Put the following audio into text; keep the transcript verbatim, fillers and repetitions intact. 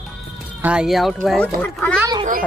हाँ ये आउट हुआ है, बहुत।